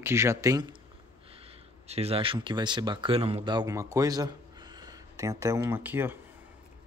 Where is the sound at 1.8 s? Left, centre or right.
Right; by 6.1 s centre.